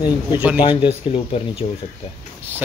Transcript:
नहीं, कुछ 5-10 किलो ऊपर नीचे हो सकता है।